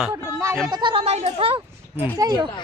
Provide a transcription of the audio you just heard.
घुम्न आइएको छ, रमाइलो छ, त्यही हो।